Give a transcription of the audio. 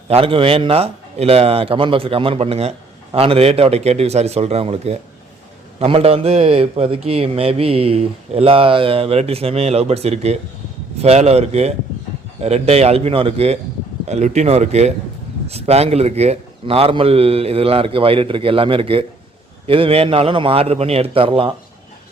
யாருக்கும் வேணும்னா இல்லை கமெண்ட் பாக்ஸில் கமெண்ட் பண்ணுங்கள். நானும் ரேட்டை அவர்கிட்ட கேட்டு விசாரிச்சு சொல்கிறேன் உங்களுக்கு. நம்மள்ட்ட வந்து இப்போதைக்கு மேபி எல்லா வெரைட்டிஸ்லையுமே லவ் பேர்ட்ஸ் இருக்குது. ஃபேலோ இருக்குது, ரெட் ஐ அல்பினோ இருக்குது, லுட்டினோ இருக்குது, ஸ்பேங்கிள் இருக்குது, நார்மல் இதெல்லாம் இருக்குது, வைலட் இருக்குது, எல்லாமே இருக்குது. எது வேணுனாலும் நம்ம ஆர்டர் பண்ணி எடுத்து தரலாம்.